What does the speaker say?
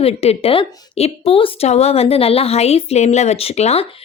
விட்டுட்டு இப்போது ஸ்டவ்வை வந்து நல்லா ஹை ஃப்ளேமில் வச்சுக்கலாம்.